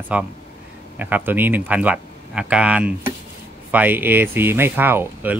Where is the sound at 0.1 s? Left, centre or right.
Centre.